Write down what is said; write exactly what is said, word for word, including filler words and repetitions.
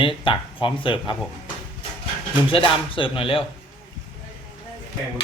นี่ตักพร้อมเสิร์ฟครับผม หนุ่มเสื้อดำเสิร์ฟหน่อยเร็ว